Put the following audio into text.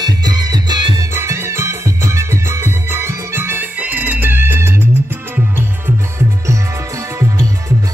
(no speech)